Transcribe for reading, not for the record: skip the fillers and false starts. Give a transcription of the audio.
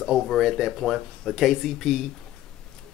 Over at that point. But KCP.